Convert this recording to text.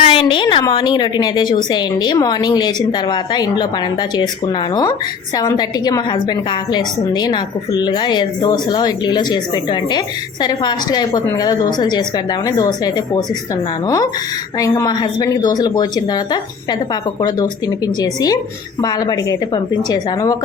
అండి, నా morning routine అయితే చూసేయండి. మార్నింగ్ లేచిన తర్వాత ఇంట్లో పనంతా చేసుకున్నాను. 7:30కి మా హస్బెండ్కి ఆకలేస్తుంది. నాకు ఫుల్గా దోశలో ఇడ్లీలో చేసి పెట్టు అంటే సరే ఫాస్ట్గా అయిపోతుంది కదా దోశలు చేసి పెడదామని దోశలు అయితే పోసిస్తున్నాను. ఇంకా మా హస్బెండ్కి దోశలు పోసిన తర్వాత పెద్ద పాపకు కూడా దోశ తినిపించేసి బాలబడికి అయితే పంపించేశాను. ఒక